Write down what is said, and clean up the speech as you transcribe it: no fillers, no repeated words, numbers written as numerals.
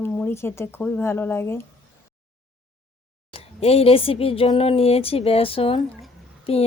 মুড়ি খেতে খুবই ভালো লাগে। এই রেসিপির জন্য নিয়েছি বেসন, পেঁয়াজ।